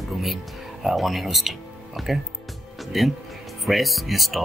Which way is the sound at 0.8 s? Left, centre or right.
Centre.